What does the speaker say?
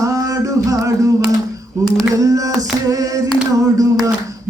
ಹಾಡು ಹಾಡುವ, ಊರೆಲ್ಲ ಸೇರಿ ನೋಡುವ.